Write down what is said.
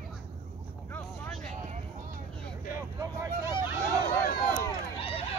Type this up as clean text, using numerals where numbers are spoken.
Go, find it. Go, right there.